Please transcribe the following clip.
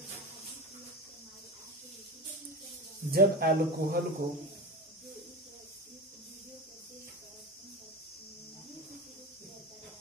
जब अल्कोहल को